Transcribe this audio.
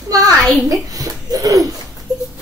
Mine.